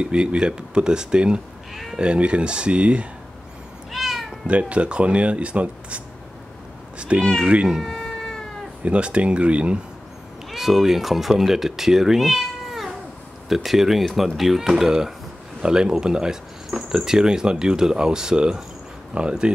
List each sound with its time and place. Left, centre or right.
0.0 s speech: centre
1.7 s sheep: centre
2.0 s speech: right
3.9 s cat: centre
4.5 s speech: right
7.0 s cat: right
7.8 s cat: centre
8.8 s speech: right
10.5 s speech: centre